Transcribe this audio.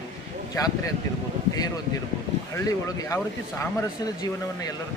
ಜಾತ್ರೆ ಅಂತಿರ್ಬೋದು, ತೇರು ಅಂತಿರ್ಬೋದು, ಹಳ್ಳಿ ಒಳಗೆ ಯಾವ ರೀತಿ ಸಾಮರಸ್ಯದ ಜೀವನವನ್ನು ಎಲ್ಲರೂ.